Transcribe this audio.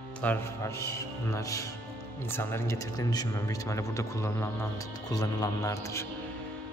Var. Bunlar insanların getirdiğini düşünmüyorum. Büyük ihtimalle burada kullanılanlardır.